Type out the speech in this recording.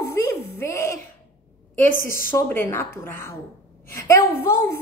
Viver esse sobrenatural. Eu vou